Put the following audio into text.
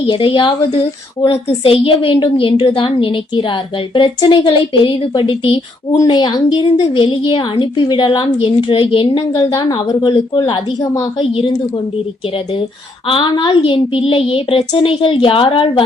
எதையாவது உனக்கு செய்ய வேண்டும் என்றுதான் நினைக்கிறார்கள். பிரச்சனைகளை பெரிதுபடுத்தி உன்னை அங்கிருந்து வெளியே அனுப்பிவிடலாம் என்ற எண்ணங்கள் தான் அவர்களுக்குள் அதிகமாக இருந்து கொண்டிருக்கிறது. ஆனால் என் பிள்ளையே, பிரச்சனைகள் யாரால்